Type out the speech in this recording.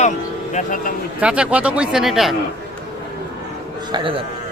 চাচা কত কইছেন এটা? 60,000।